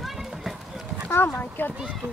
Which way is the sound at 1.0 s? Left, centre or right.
Left.